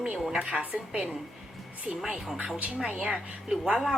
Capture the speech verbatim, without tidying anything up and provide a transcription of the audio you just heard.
Milk นะคะ ซึ่งเป็นสีใหม่ของเขาใช่ไหมอะหรือว่าเรา